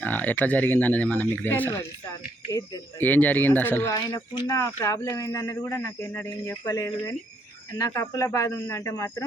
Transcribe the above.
ఎట్లా జరిగింది అనేది మనం మీకు తెలుసా? తెలియదు సార్, ఏది తెలియదు. ఏం జరిగింది అసలు? ఆయనకున్న ప్రాబ్లం ఏందన్నది కూడా నాకు ఎన్నడూ ఏం చెప్పలేదు. కానీ నాకు అప్పుల బాధ ఉందంటే మాత్రం.